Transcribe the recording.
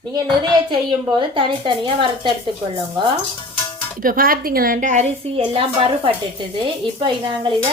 நீங்கள் நிறைய செய்யும் போது தனித்தனியாக வறுத்தெடுத்துக்கொள்ளுங்க. இப்போ பார்த்தீங்களாண்டு அரிசி எல்லாம் வறுபட்டுட்டுது. இப்போ நாங்கள் இதை